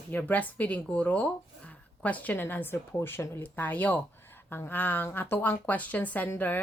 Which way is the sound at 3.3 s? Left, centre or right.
Left.